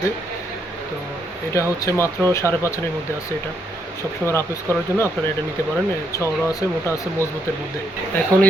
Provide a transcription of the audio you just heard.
তো এটা হচ্ছে মাত্র 5.5 আনির মধ্যে আছে। এটা সবসময় রাফ ইউজ করার জন্য আপনারা এটা নিতে পারেন। চওড়া আছে, মোটা আছে, মজবুতের মধ্যে। এখন।